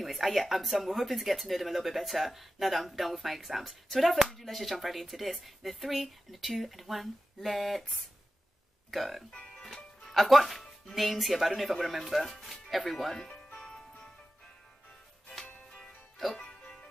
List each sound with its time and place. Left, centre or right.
0.0 s speech: centre
16.3 s music: left